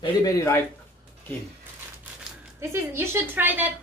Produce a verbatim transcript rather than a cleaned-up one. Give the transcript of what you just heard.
Very very like 김. This is, you should try that.